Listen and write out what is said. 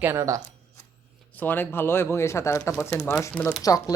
Canada. So অনেক ভালো। এবং এর সাথে আরেকটা পাচ্ছেন মার্শমেলো চকলেট।